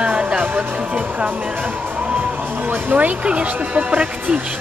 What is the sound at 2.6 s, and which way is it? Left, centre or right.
Speech, right.